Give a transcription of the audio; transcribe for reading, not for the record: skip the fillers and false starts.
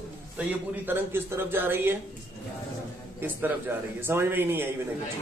तो ये पूरी तरंग किस तरफ जा रही है? इस तरफ जा रही है। समझ में ही नहीं आई मैंने कुछ।